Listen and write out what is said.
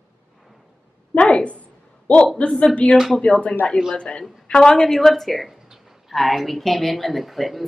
Nice. Well, this is a beautiful building that you live in. How long have you lived here? Hi, we came in when the Clinton